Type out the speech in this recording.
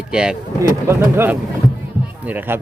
แจก นี่เบิ่งทั้งเครื่อง ครับ นี่แหละครับ